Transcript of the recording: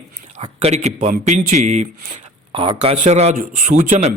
అక్కడికి పంపించి ఆకాశరాజు సూచన.